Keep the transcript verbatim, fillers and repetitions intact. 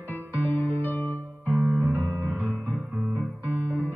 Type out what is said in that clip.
(no speech)